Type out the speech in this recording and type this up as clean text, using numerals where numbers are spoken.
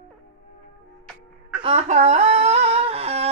Aha.